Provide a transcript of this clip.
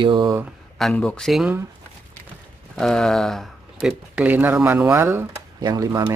Video unboxing pipe cleaner manual yang 5